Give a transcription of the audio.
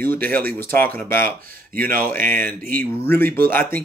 Knew what the hell he was talking about, you know, and he really, I think.